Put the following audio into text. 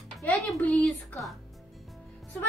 Я не близко.